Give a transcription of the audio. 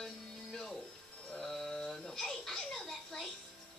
No. No. Hey, I know that place.